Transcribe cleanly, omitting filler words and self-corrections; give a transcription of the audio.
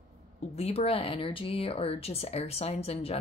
Libra energy, or just air signs in general.